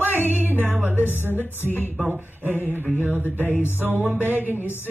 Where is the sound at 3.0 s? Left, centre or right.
Right.